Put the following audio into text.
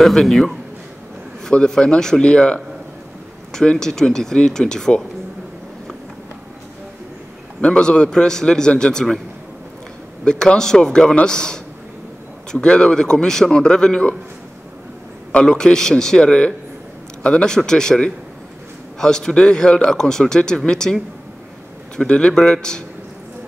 Revenue for the financial year 2023-24. Members of the press, ladies and gentlemen, the Council of Governors, together with the Commission on Revenue Allocation, CRA, and the National Treasury, has today held a consultative meeting to deliberate